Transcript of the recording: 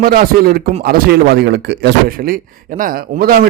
சிம்மராசியில் இருக்கும் அரசியல்வாதிகளுக்கு எஸ்பெஷலி, ஏன்னா 9ஆம்.